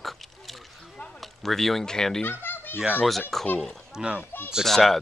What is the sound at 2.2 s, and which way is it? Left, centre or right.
Children playing, left.